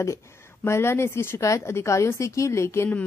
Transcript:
लगे। महिला ने इसकी शिकायत अधिकारियों से की, लेकिन।